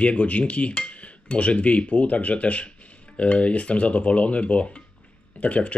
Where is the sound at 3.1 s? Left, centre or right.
Left.